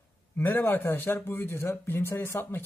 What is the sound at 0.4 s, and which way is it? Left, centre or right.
Speech, left.